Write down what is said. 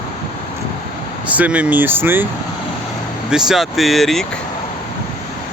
Семимісний, 10 рік.